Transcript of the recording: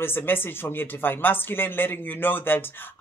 There's a message from your divine masculine letting you know that